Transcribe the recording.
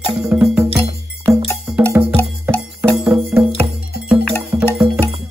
(no speech)